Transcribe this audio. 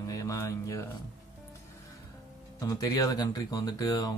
ஏன்னா இங்கே நம்ம தெரியாத கண்ட்ரிக்கு வந்துட்டு.